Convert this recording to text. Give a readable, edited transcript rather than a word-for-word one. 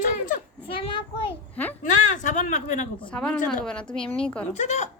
হ্যাঁ? না, সাবান মাখবে না গোপাল। সাবান মাখবে না, তুমি এমনিই করো। মুছে দাও।